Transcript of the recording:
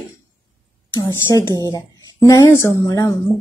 Okitegeera? Naye nze omulamu.